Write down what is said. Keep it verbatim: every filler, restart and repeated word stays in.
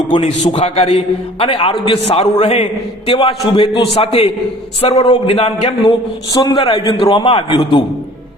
લોકોની સુખાકારી અને આરોગ્ય સારું રહે તેવા શુભ હેતુ સાથે સર્વરોગ નિદાન કેમ્પનું સુંદર આયોજન કરવામાં આવ્યું હતું.